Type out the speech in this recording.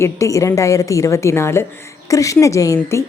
8/2024 Krishna Jayanthi.